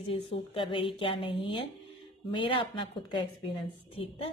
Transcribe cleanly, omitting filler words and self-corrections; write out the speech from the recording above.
चीज़ suit कर रही क्या नहीं है, मेरा अपना खुद का एक्सपीरियंस ठीक था।